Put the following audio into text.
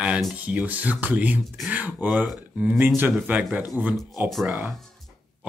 And he also claimed or mentioned the fact that even Oprah.